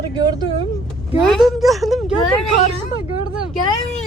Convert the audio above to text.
Gördüm. Gördüm, gördüm, gördüm. Karşıda gördüm. Görmüyor.